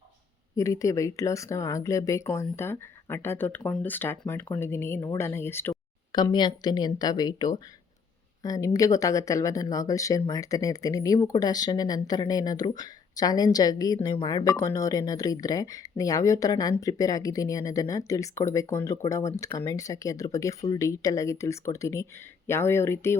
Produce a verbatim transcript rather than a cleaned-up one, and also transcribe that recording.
ಈ ರೀತಿ weight loss ನಾವು ಆಗಲೇಬೇಕು ಅಂತ ಹಠ ತೊಟ್ಕೊಂಡು ಸ್ಟಾರ್ಟ್ ಮಾಡ್ಕೊಂಡಿದ್ದೀನಿ. ನೋಡೋಣ ಎಷ್ಟು ಕಮ್ಮಿ ಆಗ್ತೀನಿ ಅಂತ ವೆಯ್ಟು. ನಿಮಗೆ ಗೊತ್ತಾಗುತ್ತಲ್ವ, ನಾನು ಲಾಗಲ್ಲಿ ಶೇರ್ ಮಾಡ್ತಾನೆ ಇರ್ತೀನಿ. ನೀವು ಕೂಡ ಅಷ್ಟೇ, ನಂತರನೇ ಏನಾದರೂ ಚಾಲೆಂಜಾಗಿ ನೀವು ಮಾಡಬೇಕು ಅನ್ನೋರು ಏನಾದರೂ ಇದ್ದರೆ, ಯಾವ್ಯಾವ ಥರ ನಾನು ಪ್ರಿಪೇರ್ ಆಗಿದ್ದೀನಿ ಅನ್ನೋದನ್ನು ತಿಳಿಸ್ಕೊಡ್ಬೇಕು ಅಂದರೂ ಕೂಡ ಒಂದು ಕಮೆಂಟ್ಸ್ ಹಾಕಿ, ಅದ್ರ ಬಗ್ಗೆ ಫುಲ್ ಡೀಟೇಲಾಗಿ ತಿಳಿಸ್ಕೊಡ್ತೀನಿ ಯಾವ್ಯಾವ ರೀತಿ.